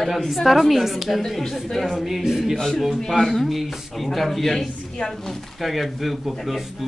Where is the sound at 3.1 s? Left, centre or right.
Centre.